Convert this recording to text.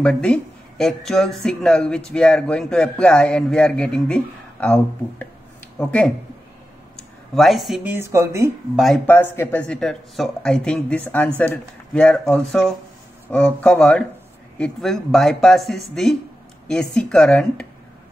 But the actual signal which we are going to apply and we are getting the output. Okay, why CB is called the bypass capacitor? So I think this answer we are also covered. It will bypasses the AC current.